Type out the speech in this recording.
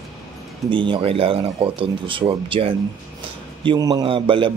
Hindi nyo kailangan ng cotton swab dyan. Yung mga